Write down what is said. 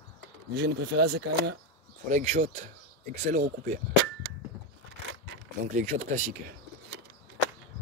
Mais j'ai une préférence quand même pour les shot Excel recoupé. Donc les shots classiques.